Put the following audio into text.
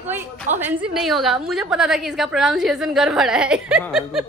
कोई ऑफेंसिव नहीं होगा, मुझे पता था कि इसका प्रोनाउंसिएशन गड़बड़ है। हाँ, तो।